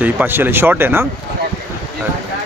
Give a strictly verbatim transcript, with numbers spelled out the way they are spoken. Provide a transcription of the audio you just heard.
ही पाचशेला शॉर्ट आहे ना?